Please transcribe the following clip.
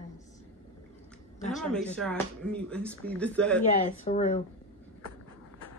And I'm gonna make sure I mute and speed this up. Yes, for real.